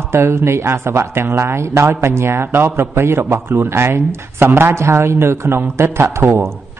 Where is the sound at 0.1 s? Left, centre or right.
Right.